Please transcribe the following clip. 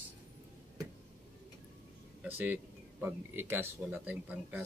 Kasi pag ikas, wala tayong pangkas.